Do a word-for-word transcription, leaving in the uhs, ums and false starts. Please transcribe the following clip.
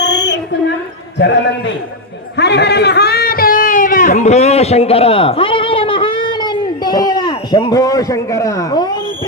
చేసుకుందాం. చరణంది. హర హర మహాదేవ. శంభో శంకర. హర హర మహానందేవ. శంభో శంకర. ఓం.